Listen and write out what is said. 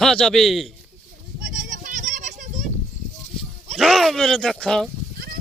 যাবে। যা মেরে দেখা।